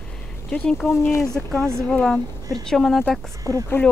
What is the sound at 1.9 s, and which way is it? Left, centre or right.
A woman's voice, centre.